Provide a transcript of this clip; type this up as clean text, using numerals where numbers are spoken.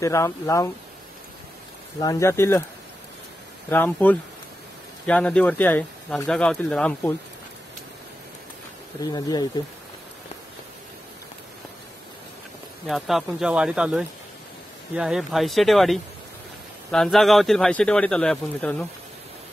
ते लांजातील रामपूल या नदीवरती आहे. लांजा गावातील रामपूल, तर ही नदी आहे इथे. आणि आता आपण ज्या वाडीत आलोय ही आहे भायशेटेवाडी. लांजा गावातील भायशेटेवाडीत आलोय आपण मित्रांनो.